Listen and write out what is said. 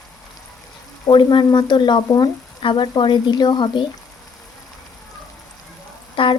পরিমাণ মতো লবণ আবার পরে দিলেও হবে। তার।